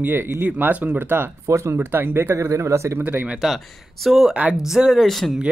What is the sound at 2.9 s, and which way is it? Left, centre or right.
Speech, right.